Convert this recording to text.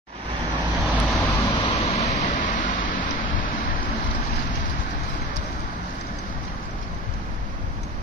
(no speech)